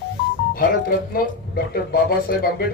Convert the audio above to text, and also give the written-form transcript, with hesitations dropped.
Bharat Ratna doctor Babasaheb Ambedkar.